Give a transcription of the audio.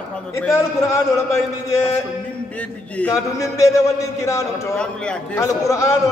I ka Alqur'aanoo le bayindi jee. Miŋ bee bi jee. Kaatu miŋ bee be wo dinkiraalu to, Alqur'aanoo.